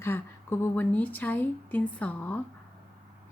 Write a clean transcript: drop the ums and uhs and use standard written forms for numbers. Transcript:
ค่ะครูปูวันนี้ใช้ดินสอ